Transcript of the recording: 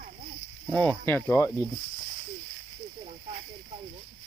โอ้ แนวเจาะดิน